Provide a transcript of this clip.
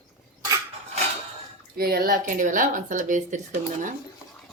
ಇವಾಗ ಎಲ್ಲ ಹಾಕೊಂಡಿವಲ್ಲ, ಒಂದ್ಸಲ ಬೇಯಿಸಿ ತಿರ್ಸ್ಕೊಂಬಿಡೋಣ.